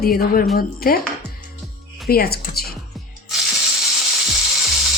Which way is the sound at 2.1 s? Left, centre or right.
Left.